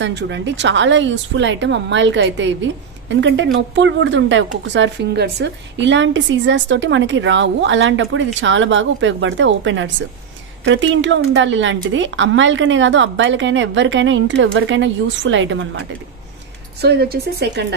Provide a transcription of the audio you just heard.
చూడండి, చాలా useful item అమ్మాయిలకి అయితే ఇవి. ఎందుకంటే నొప్పులు పుడుతుంటాయి ఒక్కొక్కసారి ఫింగర్స్, ఇలాంటి సీజర్స్ తోటి మనకి రావు. అలాంటప్పుడు ఇది చాలా బాగా ఉపయోగపడతాయి. ఓపెనర్స్ ప్రతి ఇంట్లో ఉండాలి ఇలాంటిది. అమ్మాయిలకనే కాదు అబ్బాయిలకైనా ఎవరికైనా ఇంట్లో ఎవరికైనా యూస్ఫుల్ ఐటమ్ అనమాట ఇది. సో ఇది వచ్చేసి సెకండ్.